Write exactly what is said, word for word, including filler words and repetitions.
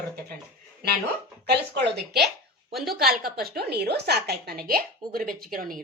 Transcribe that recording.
ಬರುತ್ತೆ ಫ್ರೆಂಡ್ಸ್. ನಾನು ಕಲಿಸ್ಕೊಳ್ಳೋದಕ್ಕೆ ಒಂದು ಕಾಲು ಕಪ್ಪಷ್ಟು ನೀರು ಸಾಕಾಯ್ತು ನನಗೆ, ಉಗುರು ಬೆಚ್ಚಗಿರೋ ನೀರು.